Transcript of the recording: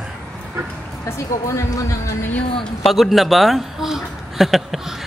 Kasi kukunan mo ng ano yun. Pagod na ba?